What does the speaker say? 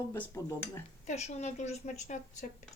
Безподобне. Те, що вона дуже смачна, це.